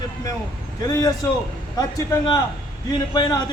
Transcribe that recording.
మేము తెలియజేస్తూ ఖచ్చితంగా దీనిపైన.